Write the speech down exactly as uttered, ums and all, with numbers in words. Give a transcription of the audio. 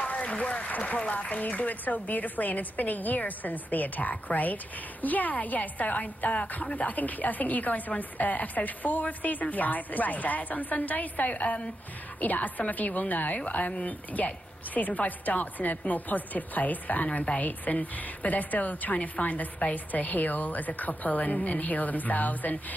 Hard work to pull off, and you do it so beautifully, and it's been a year since the attack, right? Yeah, yeah. So I uh, can't remember. I think I think you guys are on uh, episode four of season five that's Yes, right. just aired on Sunday. So, um, you know, as some of you will know, um, yeah, season five starts in a more positive place for Anna and Bates, and but they're still trying to find the space to heal as a couple and, mm-hmm. and heal themselves. Mm-hmm. And